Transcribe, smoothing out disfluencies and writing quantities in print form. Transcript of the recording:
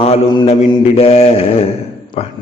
நாளும் நவின்றிட.